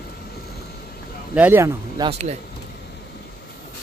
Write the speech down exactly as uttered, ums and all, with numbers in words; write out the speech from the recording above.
ലാലിയാണോ ലാസ്റ്റിലെ?